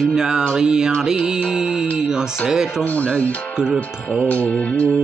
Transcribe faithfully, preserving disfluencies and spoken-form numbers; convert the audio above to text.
Tu n'as rien dire, c'est ton œil que je prends.